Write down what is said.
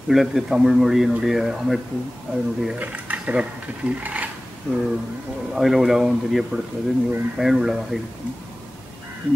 ஈழத்து தமிழ் மொழியினுடைய அமைப்பு, அதனுடைய சிறப்பு பற்றி அகில உலகம் தெரியப்படுத்துவது மிகவும் பயனுள்ளதாக இருக்கும்.